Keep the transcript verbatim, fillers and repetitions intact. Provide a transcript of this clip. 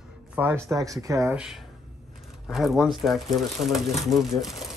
Five stacks of cash. I had one stack here, but somebody just moved it.